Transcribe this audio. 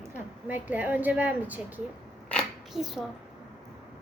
Tamam, bekle. Önce ben bir çekeyim. Piso.